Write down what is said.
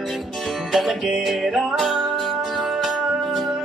Gonna get up.